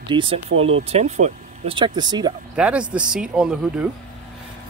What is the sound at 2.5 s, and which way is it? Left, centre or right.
Speech, centre.